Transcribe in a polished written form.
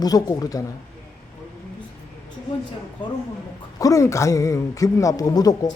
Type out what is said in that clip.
무섭고 그러잖아요. 두 번째로 걸음을 못 가. 그러니까 아니, 기분 나쁘고 무섭고.